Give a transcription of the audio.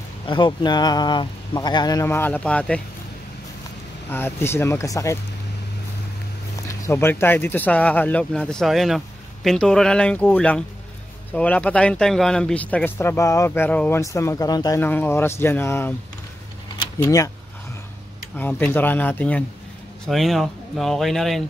I hope na makayanan ng mga kalapate at di sila magkasakit. So balik tayo dito sa loob natin. So ayun oh, pintura na lang yung kulang. So wala pa tayong time gawa ng busy taga sa trabaho, pero once na magkaroon tayo ng oras dyan, yun nga, pintura natin yan. So yun oh, okay na rin.